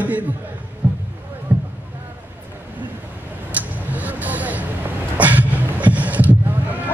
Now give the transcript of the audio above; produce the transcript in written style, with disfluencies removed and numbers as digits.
Ini.